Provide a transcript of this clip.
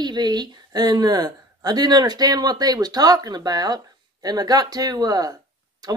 TV, and I didn't understand what they was talking about, and I got to, I